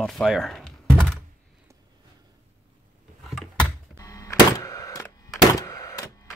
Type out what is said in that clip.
Not fire.